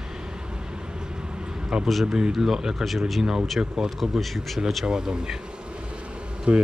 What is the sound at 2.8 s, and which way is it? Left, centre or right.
Speech, centre.